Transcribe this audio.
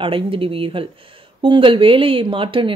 அடைந்திடுவீர்கள். உங்கள் வேலையை மாற்ற